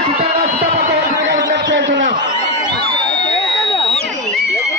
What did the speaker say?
సిద్ధంగా సిద్ధపరచవలసిందిగా విజ్ఞప్తి చేస్తున్నాం.